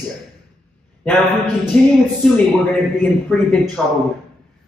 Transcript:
Here. Now, if we continue with Sumi, we're going to be in pretty big trouble here.